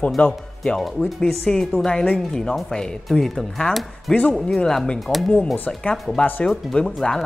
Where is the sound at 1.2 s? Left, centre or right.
Centre.